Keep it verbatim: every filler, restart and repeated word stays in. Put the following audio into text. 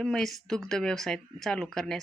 म्हैस दुग्ध व्यवसाय चालू करण्यास.